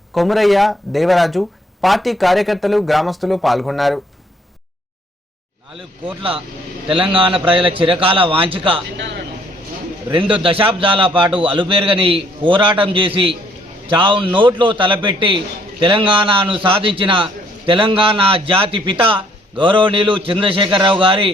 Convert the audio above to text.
Komuraiah, Devaraju, party కార్యకర్తలు, గ్రామస్తులు పాల్గొన్నారు. 4 కోట్ల తెలంగాణ ప్రజల చిరకాల వాంఛిక 2 దశాబ్దాల పాటు అలుపెరగని పోరాటం చేసి చావు నోట్లో తలపెట్టి తెలంగాణను సాధించిన తెలంగాణ జాతి పిత గౌరవనీయులు చంద్రశేఖరరావు గారి.